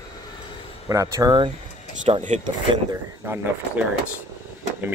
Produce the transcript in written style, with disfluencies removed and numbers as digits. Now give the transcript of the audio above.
When I turn, it's starting to hit the fender. Not enough clearance. Let me